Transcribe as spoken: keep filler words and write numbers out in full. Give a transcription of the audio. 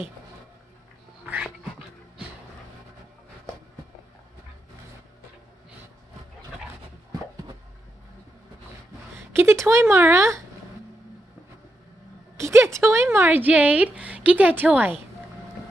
Get the toy, Mara. Get that toy, Mara Jade. Get that toy.